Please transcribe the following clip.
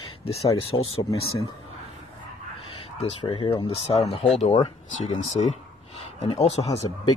This side is also missing this right here on this side on the whole door, so you can see. And it also has a big